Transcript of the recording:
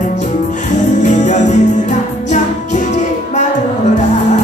미련이나 남기지 말아라.